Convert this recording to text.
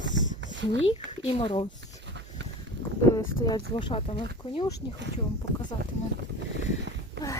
Сніг і мороз. Кобили стоять з лошатами в конюшні, хочу вам показати. Мене.